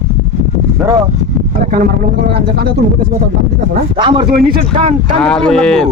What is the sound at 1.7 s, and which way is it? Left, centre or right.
Speech, right.